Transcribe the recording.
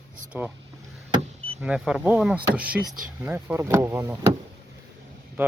100 не фарбовано, 106 не фарбовано.